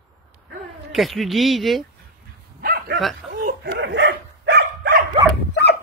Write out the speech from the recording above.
Qu'est-ce que tu dis, Idée? Enfin,